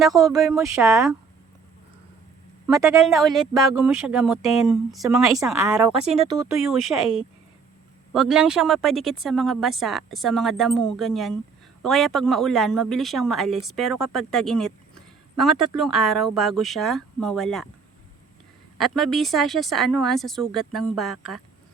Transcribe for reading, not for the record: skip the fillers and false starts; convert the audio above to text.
Na-cover mo siya, matagal na ulit bago mo siya gamutin sa mga isang araw kasi natutuyo siya eh. Wag lang siyang mapadikit sa mga basa, sa mga damo, ganyan. O kaya pag maulan, mabilis siyang maalis. Pero kapag tag-init, mga 3 araw bago siya mawala. At mabisa siya sa ano sa sugat ng baka.